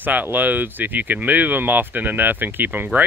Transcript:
Site loads, if you can move them often enough and keep them grazing.